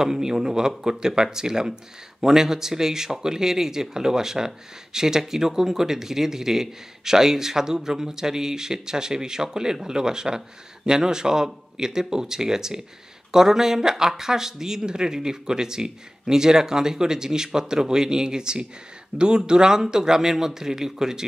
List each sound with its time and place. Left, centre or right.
0.0 s speech: centre